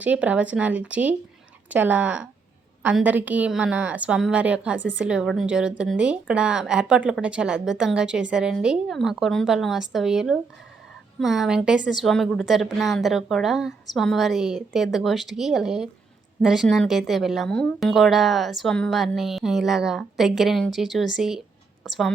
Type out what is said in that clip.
ప్రవచనాలు ఇచ్చి చాలా అందరికీ మన స్వామివారి యొక్క ఆశీస్సులు ఇవ్వడం జరుగుతుంది. ఇక్కడ ఏర్పాట్లు కూడా చాలా అద్భుతంగా చేశారండి. మా కూర్మన్నపాలెం వాస్తవ్యులు మా వెంకటేశ్వర స్వామి గుడి తరపున అందరూ కూడా స్వామివారి తీర్థగోష్ఠికి అలాగే దర్శనానికి అయితే వెళ్ళాము. మేము కూడా స్వామివారిని ఇలాగా దగ్గర నుంచి చూసి స్వామి.